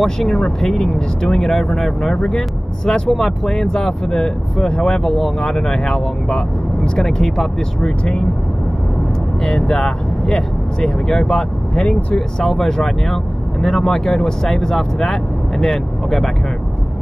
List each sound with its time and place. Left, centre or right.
0.0 s speech: centre
9.4 s speech: centre